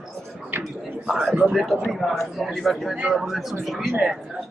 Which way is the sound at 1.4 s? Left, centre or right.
Centre.